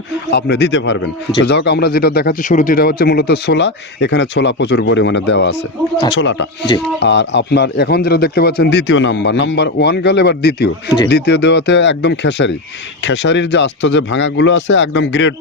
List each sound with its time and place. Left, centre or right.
0.3 s speech: left